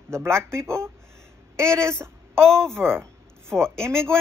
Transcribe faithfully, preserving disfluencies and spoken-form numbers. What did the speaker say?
the black people. It is over for immigrants.